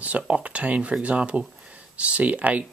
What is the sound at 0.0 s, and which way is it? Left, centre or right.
Speech, centre.